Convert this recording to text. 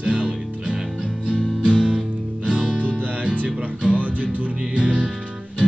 Целый трек. Гнал туда, где проходит турнир.